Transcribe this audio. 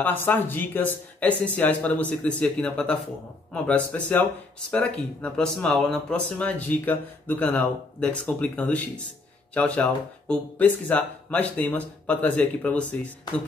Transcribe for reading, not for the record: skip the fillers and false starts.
Passar dicas essenciais para você crescer aqui na plataforma. Um abraço especial, te espero aqui na próxima aula, na próxima dica do canal Descomplicando UX. Tchau, tchau. Vou pesquisar mais temas para trazer aqui para vocês no